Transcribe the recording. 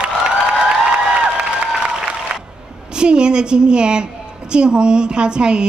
去年的今天，静红她参与。